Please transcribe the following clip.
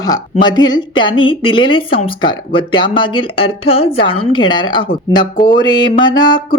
मधील त्यांनी दिलेले संस्कार व त्यामागील अर्थ जाणून घेणार आहोत. नको रे मना.